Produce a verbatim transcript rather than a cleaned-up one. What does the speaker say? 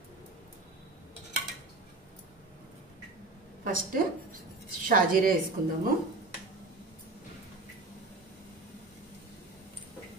First షాజీరా వేసుకుందాము.